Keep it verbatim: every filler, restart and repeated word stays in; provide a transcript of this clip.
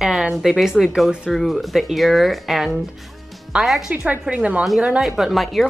And they basically go through the ear, and I actually tried putting them on the other night, but my ear